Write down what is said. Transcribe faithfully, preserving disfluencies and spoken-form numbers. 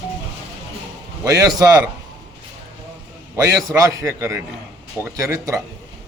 YSR YS Rajasekhar Reddy ఒక చరిత్ర.